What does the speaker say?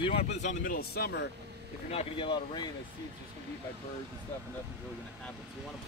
You don't want to put this on the middle of summer if you're not going to get a lot of rain. The seeds are just going to be eaten by birds and stuff, and nothing's really going to happen. So you want to